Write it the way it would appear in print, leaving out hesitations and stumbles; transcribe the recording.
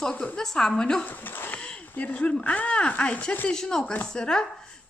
Tokių nesąmonių. Ir žiūrim, ai, čia tai žinau, kas yra.